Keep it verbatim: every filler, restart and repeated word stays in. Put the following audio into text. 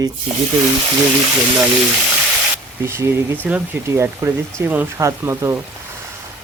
দিচ্ছি, যেটা এই গ্রেভির জন্য আমি পিষিয়ে রেখেছিলাম সেটি অ্যাড করে দিচ্ছি এবং স্বাদ মতো।